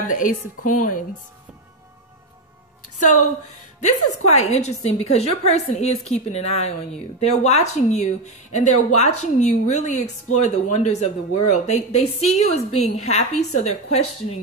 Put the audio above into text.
The Ace of Coins. So this is quite interesting because your person is keeping an eye on you. They're watching you, and they're watching you really explore the wonders of the world. They see you as being happy, so they're questioning